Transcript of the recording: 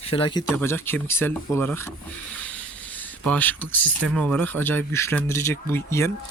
Felaket yapacak kemiksel olarak, bağışıklık sistemi olarak acayip güçlendirecek bu yem.